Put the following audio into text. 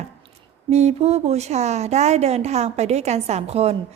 มีผู้บูชาได้เดินทางไปด้วยกัน3 คน